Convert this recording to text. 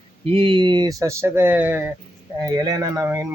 ಈ ಸಸ್ಯದ ಎಲೆನ ನಾವೇನು.